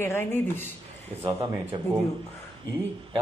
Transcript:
Rein יידיש. Exatamente. É בדיוק. E.